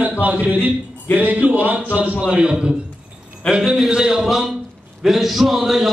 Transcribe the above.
Takip edip gerekli olan çalışmaları yaptık. Erdemli'mize yapılan ve şu anda